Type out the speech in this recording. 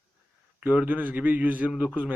Gördüğünüz gibi 129.